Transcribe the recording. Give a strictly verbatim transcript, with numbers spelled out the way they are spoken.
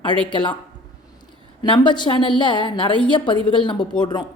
அழைக்கலாம். நம்ம சேனலில் நிறைய பதிவுகள் நம்ம போடுறோம்.